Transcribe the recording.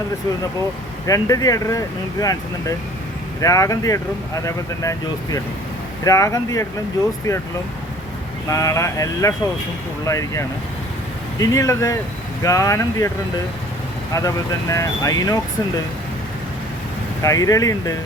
തൃശ്ശൂരിൽ നിന്ന്. അപ്പോൾ രണ്ട് തിയേറ്റർ നിങ്ങൾക്ക് കാണിച്ചിട്ടുണ്ട്, രാഗം തിയേറ്ററും അതേപോലെ തന്നെ ജോസ് തിയേറ്ററും. രാഗം തിയേറ്ററിലും ജോസ് തിയേറ്ററിലും നാളെ എല്ലാ ഷോസും ഫുള്ളായിരിക്കുകയാണ്. ഇനിയുള്ളത് ഗാനം തിയേറ്ററുണ്ട്, അതേപോലെ തന്നെ ഐനോക്സ് ഉണ്ട്, കൈരളി ഉണ്ട്.